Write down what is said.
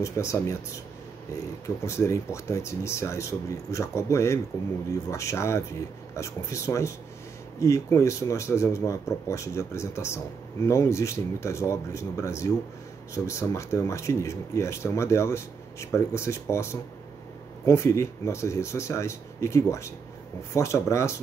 Pensamentos que eu considerei importantes iniciais sobre o Jacob Boehme, como o livro A Chave, As Confissões, e com isso nós trazemos uma proposta de apresentação. Não existem muitas obras no Brasil sobre Saint-Martin e o Martinismo, e esta é uma delas. Espero que vocês possam conferir em nossas redes sociais e que gostem. Um forte abraço.